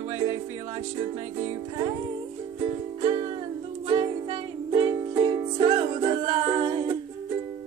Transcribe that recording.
The way they feel I should make you pay, and the way they make you toe the line.